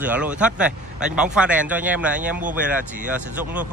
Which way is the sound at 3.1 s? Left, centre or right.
Centre.